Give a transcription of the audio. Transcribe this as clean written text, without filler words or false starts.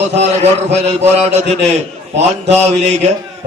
അവസാന quarter final പോരാട്ടത്തിന്റെ പാന്താവിലേക്ക്.